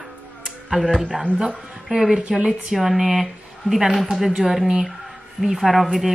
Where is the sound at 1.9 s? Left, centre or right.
Centre.